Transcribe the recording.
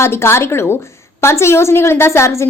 ಅಧಿಕಾರಿಗಳು ಪಂಚ ಯೋಜನೆಗಳಿಂದ ಸಾರ್ವಜನಿಕ.